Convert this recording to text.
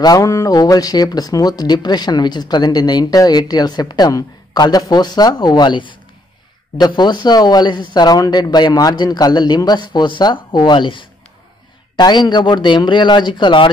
Round oval shaped smooth depression which is present in the interatrial septum called the fossa ovalis. The fossa ovalis is surrounded by a margin called the limbus fossa ovalis. Talking about the embryological